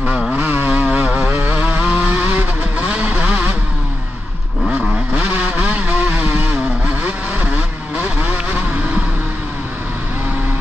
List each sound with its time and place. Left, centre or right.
0.4 s vehicle: right
0.7 s vehicle: right
4.6 s vehicle: centre; by 9.0 s right